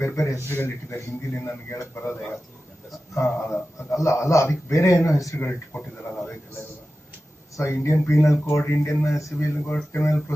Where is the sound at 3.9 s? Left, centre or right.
Left.